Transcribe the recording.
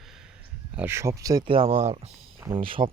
আর সবচাইতে আমার মানে সব।